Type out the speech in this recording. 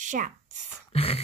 Shouts.